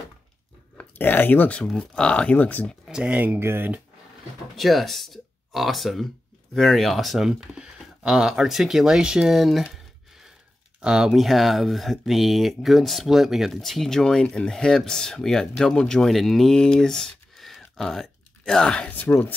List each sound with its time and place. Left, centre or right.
0.9 s speech: left
1.8 s speech: centre
2.3 s speech: left
2.9 s speech: right
3.3 s speech: right
4.6 s speech: centre
10.8 s speech: centre
11.1 s speech: centre
13.5 s speech: centre
18.9 s speech: left